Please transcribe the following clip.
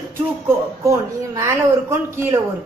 2 cone, மேலே ஒரு cone கீழே ஒரு.